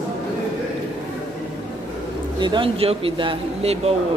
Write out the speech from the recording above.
They don't joke with the labor.